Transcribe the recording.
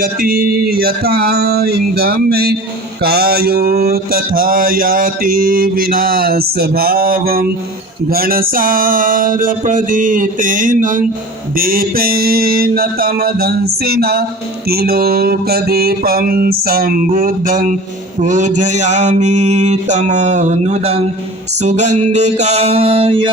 यथा इन्दं मे कायो तथा याति विनाशभावं. घनसारप्रदीपेन दीपेन तमदंसिना त्रिलोकदीपं सम्बुद्धं पूजयामि तमोनुदं. सुगन्धिकाय.